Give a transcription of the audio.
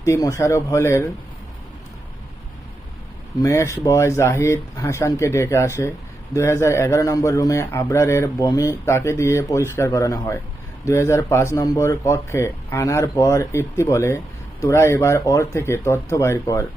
ইফতি মোশাররফ হলের মেস বয় জাহিদ হাসানকে ডেকে আসে। 2011 নম্বর রুমে আবরারের বমি তাকে দিয়ে পরিষ্কার করানো হয়। 2005 নম্বর কক্ষে আনার পর ইফতি বলে, তোরা এবার ওর থেকে তথ্য বাইর কর।